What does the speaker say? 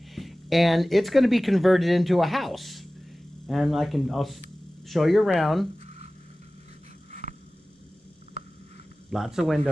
And it's going to be converted into a house. And I'll show you around. Lots of windows.